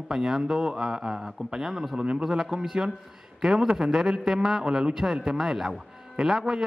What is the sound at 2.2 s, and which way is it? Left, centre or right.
Speech, centre.